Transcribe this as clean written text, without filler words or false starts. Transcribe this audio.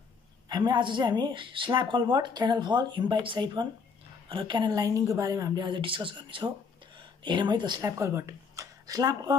आज चाहिँ हामी slab culvert, canal fall, Hume pipe siphon र क्यानल लाइनिङको बारेमा हामीले आज डिस्कस गर्नेछौँ। हेरौँ है त। Slab culvert. Slab.